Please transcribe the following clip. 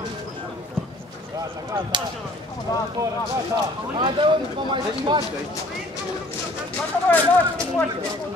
Gata, gata. Haide, mă, mai schimbat.